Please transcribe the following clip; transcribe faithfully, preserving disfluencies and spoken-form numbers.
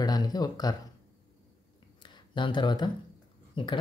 ఒక కారణం. దాని తర్వాత ఇక్కడ.